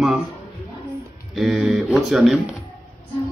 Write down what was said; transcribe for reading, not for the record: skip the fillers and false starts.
What's your name?